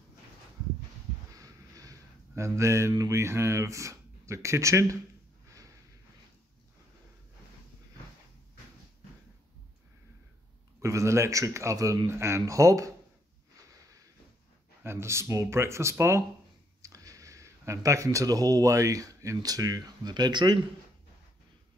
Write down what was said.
And then we have the kitchen with an electric oven and hob and a small breakfast bar. And back into the hallway into the bedroom.